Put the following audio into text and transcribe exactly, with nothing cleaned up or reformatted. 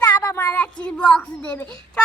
বাবা মারা বক্স দেবে।